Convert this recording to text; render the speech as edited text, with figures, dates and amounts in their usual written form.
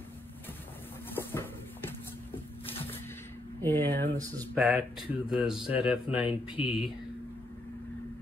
And this is back to the ZF9P.